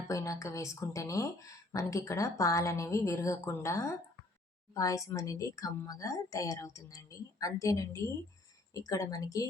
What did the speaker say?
పోయినాక వేసుకుంటేనే మనకి ఇక్కడ పాలు అనేవి విరగకుండా పాయసం అనేది కమ్మగా తయారవుతుందండి. అంతేనండి. ఇక్కడ మనకి.